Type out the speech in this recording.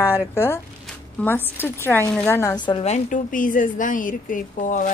இருக்குது. மஸ்ட் ட்ரைன்னு தான் நான் சொல்வேன். 2 பீசஸ் தான் இருக்குது இப்போது.